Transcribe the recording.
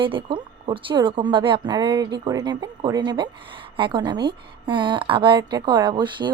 দেখুন করছি, ওরকমভাবে আপনারা রেডি করে নেবেন। এখন আমি আবার একটা কড়া বসিয়ে।